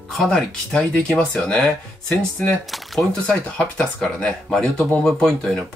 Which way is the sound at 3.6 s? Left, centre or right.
Centre.